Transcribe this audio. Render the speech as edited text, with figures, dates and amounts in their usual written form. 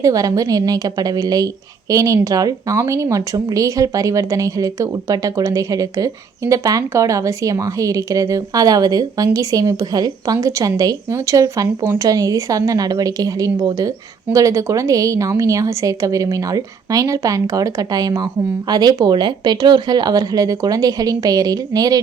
வரம்பு நிர்ணயிக்கப்படவில்லை. ஏனென்றால் நாமினி மற்றும் லீகல் பரிவர்த்தனைகளுக்கு உட்பட்ட குழந்தைகளுக்கு இந்த பான் கார்டு அவசியமாக இருக்கிறது. அதாவது வங்கி சேமிப்புகள், பங்குச்சந்தை, மியூச்சுவல் ஃபண்ட் போன்ற நிதி சார்ந்த நடவடிக்கைகளின் போது உங்களது குழந்தையை நாமினியாக சேர்க்க விரும்பினால் minor PAN card கட்டாயமாகும். அதேபோல பெற்றோர்கள் அவர்களது குழந்தைகளின் பெயரில் நேரடி.